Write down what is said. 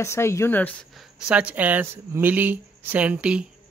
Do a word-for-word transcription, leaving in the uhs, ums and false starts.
S I units such as milli, centi,